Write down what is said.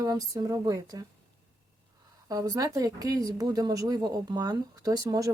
Вам з цим робити? Ви знаєте, якийсь буде, можливо, обман, хтось може.